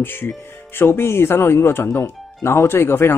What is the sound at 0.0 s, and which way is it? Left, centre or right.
Speech, left.